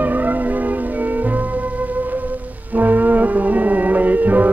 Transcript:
นึกไม่ถึ